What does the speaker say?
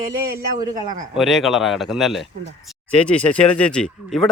ഇലയെല്ലാം ഒരു കളറാണ്. ഒരേ കളറാണ് കിടക്കുന്നല്ലേ? ചേച്ചി, ശശികല ചേച്ചി, ഇവിടെ.